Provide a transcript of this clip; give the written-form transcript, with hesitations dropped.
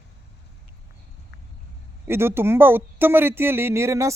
ಇದು ತುಂಬ ಉತ್ತಮ ರೀತಿಯಲ್ಲಿ ನೀರನ್ನು.